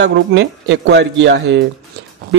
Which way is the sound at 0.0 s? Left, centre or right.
Right.